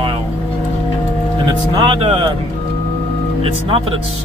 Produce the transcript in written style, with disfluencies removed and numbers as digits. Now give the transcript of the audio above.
And it's not that it's